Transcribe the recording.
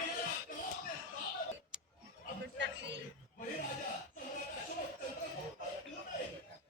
टाकली.